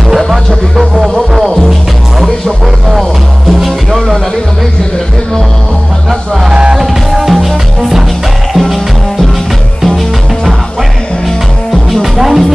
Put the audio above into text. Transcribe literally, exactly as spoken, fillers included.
El Macho Pitufo, Momo, Mauricio Puerco, Pinolo, Lalito Mix, el tremendo Fantasma. Los.